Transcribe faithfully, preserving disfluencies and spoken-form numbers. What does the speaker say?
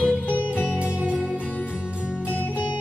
(no speech)